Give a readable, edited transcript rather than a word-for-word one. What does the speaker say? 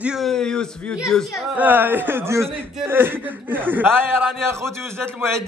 يوسف يوسف يوسف. هاي راني اخوتي وجدات المعدات.